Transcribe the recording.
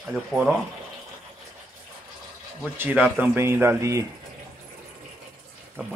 Alho poró. Vou tirar também dali.